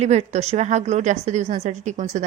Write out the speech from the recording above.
भेटतो. शिवाय हा ग्लो जास्त दिवसांसाठी टिकून सुद्धा.